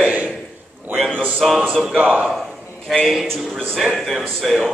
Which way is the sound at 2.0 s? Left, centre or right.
Right.